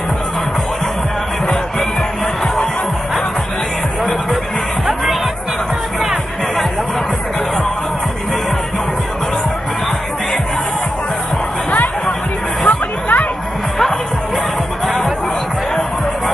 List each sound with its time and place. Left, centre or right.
2.4 s music: centre
12.6 s music: left